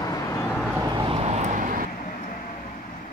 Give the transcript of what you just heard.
(no speech)